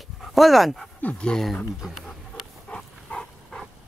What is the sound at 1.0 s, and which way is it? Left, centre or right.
Speech, centre.